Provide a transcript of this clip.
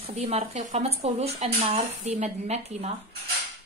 خديمه رقيقه، ما تقولوش انها الخديمه د الماكينة.